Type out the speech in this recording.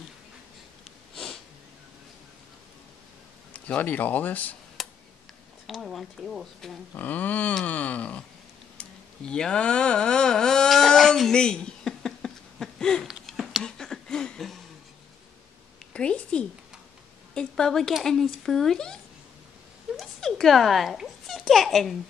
You allowed to eat all this? It's only 1 tablespoon. Mmm. Yummy! Gracie, is Bubba getting his foodie? What's he got? What's he getting?